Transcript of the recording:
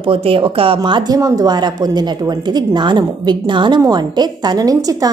పోతే ఒక మాధ్యమం ద్వారా పొందినటువంటిది జ్ఞానము. విజ్ఞానము అంటే తన నుంచి తాను.